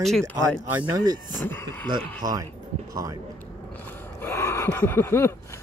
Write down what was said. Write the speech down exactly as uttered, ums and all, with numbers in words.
Two pipes. I, I know it's... Look, pipe, pipe.